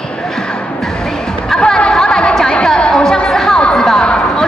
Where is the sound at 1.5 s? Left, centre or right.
Centre.